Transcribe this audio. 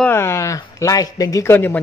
Like, đăng ký kênh cho mình.